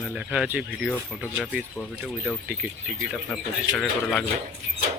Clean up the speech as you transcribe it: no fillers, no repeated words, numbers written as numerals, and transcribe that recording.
লেখা আছে video photography is prohibited without ticket. Ticket আপনার 25 টাকা করে লাগবে।